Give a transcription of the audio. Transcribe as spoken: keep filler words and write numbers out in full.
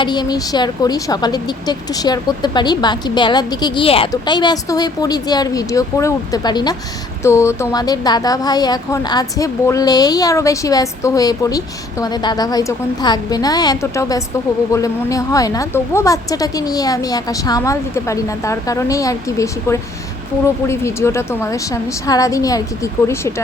আমি শেয়ার করি, সকালের দিকটা একটু শেয়ার করতে পারি, বাকি বেলার দিকে গিয়ে এতটাই ব্যস্ত হয়ে পড়ি যে আর ভিডিও করে উঠতে পারি না। তো তোমাদের দাদা ভাই এখন আছে বললেই আরও বেশি ব্যস্ত হয়ে পড়ি। তোমাদের দাদা ভাই যখন থাকবে না এতটাও ব্যস্ত হবো বলে মনে হয় না, তবুও বাচ্চাটাকে নিয়ে আমি একা সামাল দিতে পারি না, তার কারণেই আর কি বেশি করে পুরোপুরি ভিডিওটা তোমাদের সামনে সারাদিনই আর কি কী করি সেটা।